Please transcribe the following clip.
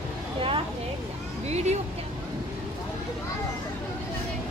क्या है वीडियो?